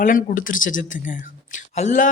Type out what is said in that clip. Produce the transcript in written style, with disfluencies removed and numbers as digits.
பலன் கொடுத்துருச்சு அஜத்துங்க. அல்லாஹ்.